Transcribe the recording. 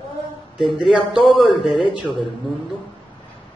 Tendría todo el derecho del mundo.